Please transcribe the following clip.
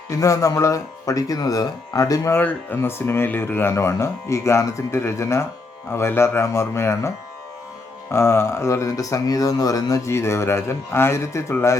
ഇന്ന് നമ്മൾ പഠിക്കുന്നത് അടിമകൾ എന്ന സിനിമയിലെ ഒരു ഗാനമാണ്. ഈ ഗാനത്തിന്റെ രചന വയലാർ രാമവർമ്മയാണ്. അതുപോലെ ഇതിന്റെ സംഗീതം എന്ന് പറയുന്നത് ജി ദേവരാജൻ. 1900.